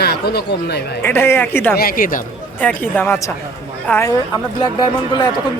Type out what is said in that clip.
না, কোনো কম নাই ভাই। এটাই একই দাম? একই দাম। একই দাম। আচ্ছা, আমরা ব্ল্যাক ডায়মন্ডগুলো এতক্ষণ।